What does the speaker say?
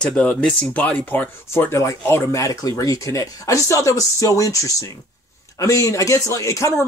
To the missing body part for it to like automatically reconnect. I just thought that was so interesting. I mean, I guess like it kind of